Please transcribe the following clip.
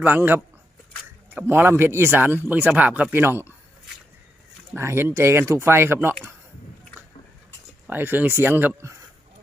หวังครับ กับหมอลำเพชรอีสานเบิ่งสภาพครับพี่น้อง น่าเห็นใจกันทุกฝ่ายครับเนาะ ฝ่ายเครื่องเสียงครับ